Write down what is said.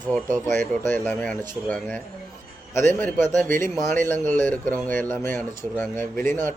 Photo, biodata எல்லாமே அனுப்பிச்சி விட்றாங்க. அதே மாதிரி பார்த்தா வெளி மாநிலங்களில் இருக்கிறவங்க எல்லாமே அனுப்பிச்சி விட்றாங்க. வெளிநாட்டு.